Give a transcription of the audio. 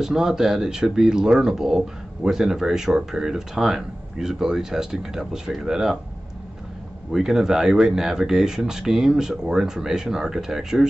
It's not that, it should be learnable within a very short period of time. Usability testing can help us figure that out. We can evaluate navigation schemes or information architectures.